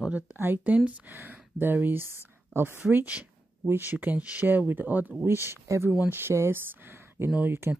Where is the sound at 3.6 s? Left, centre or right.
Right.